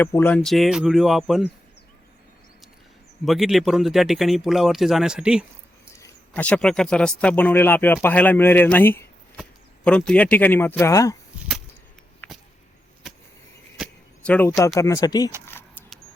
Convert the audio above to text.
पुलांचे video आपण बघितले, परंतु त्या ठिकाणी पुलावरती जाण्यासाठी अशा प्रकारचा रस्ता बनवलेला आपल्याला पाहायला मिळालेला नाही. परंतु या ठिकाणी मात्र हा चढ उतार करण्यासाठी.